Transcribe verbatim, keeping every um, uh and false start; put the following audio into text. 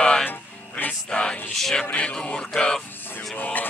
Пристанище придурков всего.